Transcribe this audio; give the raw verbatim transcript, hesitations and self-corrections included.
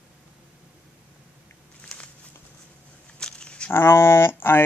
I don't, I.